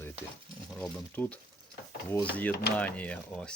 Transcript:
Ну, робимо тут воз'єднання. Ось.